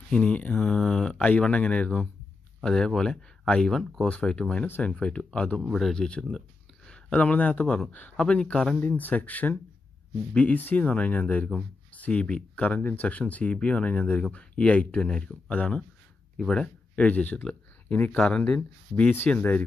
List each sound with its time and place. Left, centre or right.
0.1 s speech: left
2.6 s speech: centre
5.7 s speech: centre
5.9 s speech: centre
7.1 s speech: left
8.7 s speech: left
16.3 s speech: centre
18.1 s speech: centre